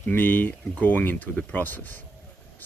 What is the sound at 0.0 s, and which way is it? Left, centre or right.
Speech, left.